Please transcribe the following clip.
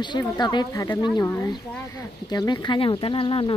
Sẽ vào tao bé phá đâu mình nhỏ cho mấy khá nhau ta lo lo nó.